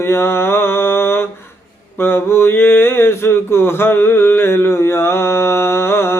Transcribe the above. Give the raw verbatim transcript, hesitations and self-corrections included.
ప్రభు యేసుకు హల్లెలూయా.